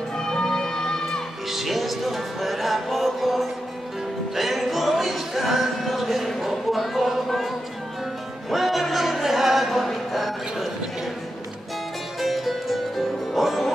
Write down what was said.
Y si esto fuera poco, tengo mis cantos que poco a poco muevo y rehago habitando el tiempo.